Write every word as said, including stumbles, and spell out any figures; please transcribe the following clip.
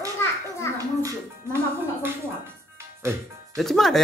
Enggak, enggak. Enggak masuk. Mama pun enggak kau suap. Eh, ya cuma ada.